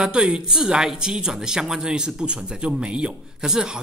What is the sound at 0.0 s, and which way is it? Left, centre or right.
Speech, right.